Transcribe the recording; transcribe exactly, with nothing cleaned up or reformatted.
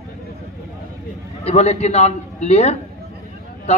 এবার একটি না নিয়ে।